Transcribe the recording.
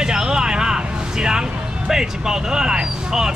食蚵仔的哈，一人买一包蚵仔来，哦。